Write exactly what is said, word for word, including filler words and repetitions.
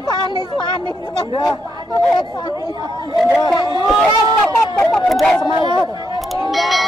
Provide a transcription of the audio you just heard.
Pak Anies, Pak Anies. Udah. Udah. Udah semangat.